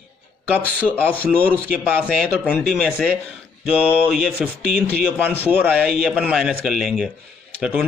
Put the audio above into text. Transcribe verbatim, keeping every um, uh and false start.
Cups of floor उसके पास हैं, तो ट्वेंटी में से जो ये fifteen three upon four आया ये अपन माइनस कर लेंगे। तो ट्वेंटी।